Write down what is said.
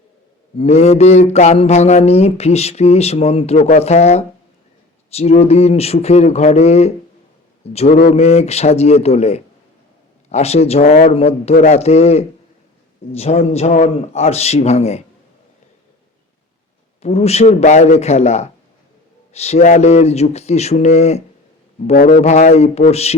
মেয়েদের কান ভাঙানি ফিসফিস মন্ত্রকথা চিরদিন সুখের ঘরে ঝোড়ো মেঘ সাজিয়ে তোলে। আসে ঝড় মধ্যরাতে, ঝনঝন আরশি ভাঙে। পুরুষের বাইরে খেলা, শেয়ালের যুক্তি শুনে বড় ভাই পড়শি।